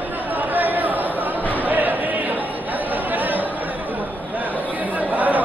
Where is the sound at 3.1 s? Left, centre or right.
Right.